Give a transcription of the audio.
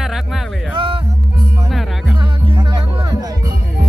น่ารักมากเลยอ่ะ น่ารักอ่ะ น่ารักจริงน่ารักมาก